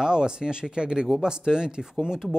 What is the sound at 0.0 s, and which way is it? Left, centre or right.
Speech, centre.